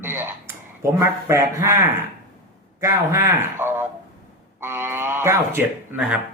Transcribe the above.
เนี่ย ผมมัก85 95 อ๋อ 97นะครับ